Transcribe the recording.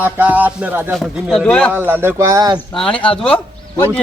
કાટ ને રાજા સધી મેલડી લાડકવાન. નાણી આ જુઓ.